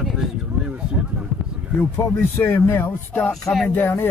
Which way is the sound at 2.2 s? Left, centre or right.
Left.